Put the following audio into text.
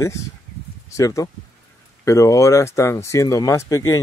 ¿Cierto? Pero ahora están siendo más pequeños.